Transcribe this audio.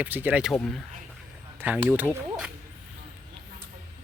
FC จะได้ชม ทาง YouTube